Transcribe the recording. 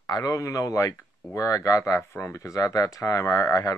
I don't even know like where I got that from, because at that time I had